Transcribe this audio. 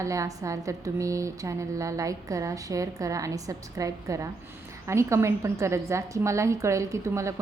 आले असाल तर तुम्ही चॅनलला लाईक करा, शेअर करा आणि सबस्क्राईब करा आणि कमेंट पण करत जा की मलाही कळेल की तुम्हाला.